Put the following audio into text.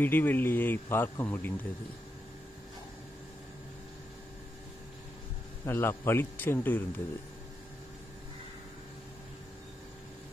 விடிவெள்ளியை பார்க்க முடிந்தது. நல்லா பளிச்சென்று இருந்தது.